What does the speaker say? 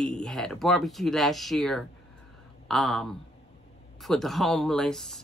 We had a barbecue last year for the homeless.